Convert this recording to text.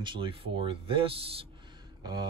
For this.